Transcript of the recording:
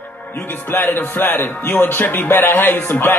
You get splattered and flattered. You and Trippie better have you some back.